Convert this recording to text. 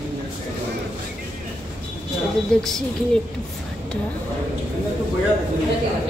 এটা দেখছি এখানে একটু ফাটা।